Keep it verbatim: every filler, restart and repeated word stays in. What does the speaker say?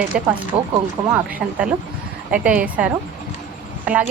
అయితే పసుపు, కుంకుమ, అక్షంతలు అయితే వేశారు. అలాగే.